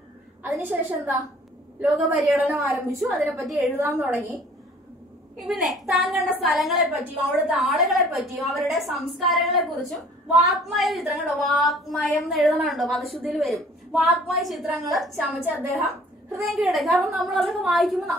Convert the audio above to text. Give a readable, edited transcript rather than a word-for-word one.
അതിനുശേഷം എന്താ, ലോക പര്യടനം ആരംഭിച്ചു. അതിനെപ്പറ്റി എഴുതാൻ തുടങ്ങി. പിന്നെ താൻ കണ്ട സ്ഥലങ്ങളെ പറ്റിയും അവിടുത്തെ ആളുകളെ പറ്റിയും അവരുടെ സംസ്കാരങ്ങളെ കുറിച്ചും വാഗ്മയ ചിത്രങ്ങളുണ്ടോ, വാഗ്മയം എന്ന് എഴുതണുണ്ടോ, പദശുദ്ധിയിൽ വരും. വാഗ്മയ ചിത്രങ്ങൾ ചമച്ച് അദ്ദേഹം ഹൃദയം കീഴടക്കി. കാരണം നമ്മൾ അതൊക്കെ വായിക്കുമ്പോൾ